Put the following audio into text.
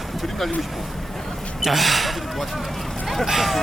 드림 날리고 싶어. 아버지 뭐 하시냐?